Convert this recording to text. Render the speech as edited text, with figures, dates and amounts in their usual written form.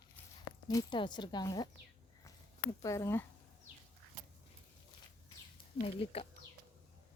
நீட்டாக வச்சுருக்காங்க. இப்போ பாருங்க, நெல்லிக்காய்.